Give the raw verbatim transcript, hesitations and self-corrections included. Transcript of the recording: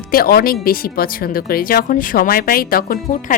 অনেক বেশি পছন্দ করি। যখন সময় পাই তখন হুটহাট।